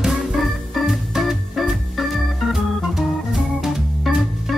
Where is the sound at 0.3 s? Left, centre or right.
Centre.